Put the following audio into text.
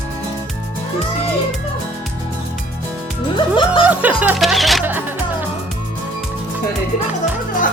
그렇지.